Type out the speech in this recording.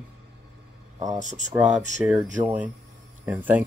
Subscribe, share, join, and thank